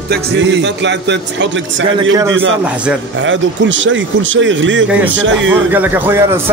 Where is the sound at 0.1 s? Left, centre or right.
Right.